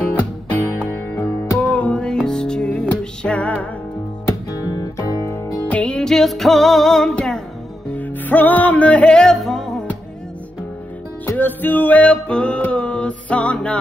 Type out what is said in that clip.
Oh, they used to shine. Angels come down from the heavens just to help us on.